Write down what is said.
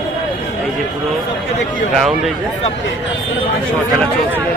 এই যে পুরো গ্রাউন্ড, এই যে সময় খেলা চলছিল।